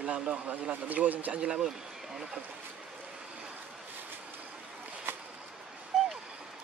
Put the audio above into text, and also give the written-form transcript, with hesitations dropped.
ឡាម្ដងអញ្ជឡាយកអញ្ជឡាបើអត់ផឹក។